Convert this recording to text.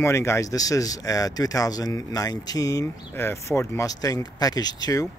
Morning guys, this is 2019 Ford Mustang Package 2.